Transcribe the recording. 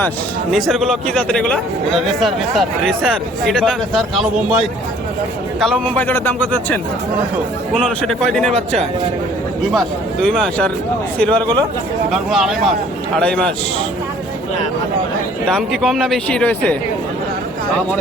নিচের গুলো কি জাতের এগুলো? Racer, racer. Racer. এটা দাম? রেসার, কালো বোম্বাই। কালো মুম্বাই জোড়ার দাম কত যাচ্ছেন? 1500। 1500। এটা কয় দিনের বাচ্চা? 2 মাস। 2 মাস। আর সিলভার গুলো? সিলভারগুলো 2.5 মাস। 2.5 মাস। দাম কি কম না বেশি রয়েছে? দাম।